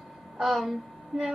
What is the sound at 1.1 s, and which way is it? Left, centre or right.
Music, centre.